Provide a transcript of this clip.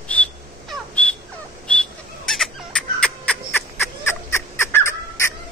(no speech)